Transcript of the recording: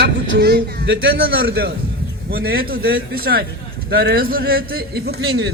Почув, дитина народилась. Вони туди спішать, дари зложити і поклін віддати.